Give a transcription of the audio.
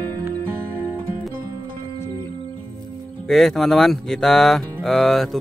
Oke teman-teman, kita tutup.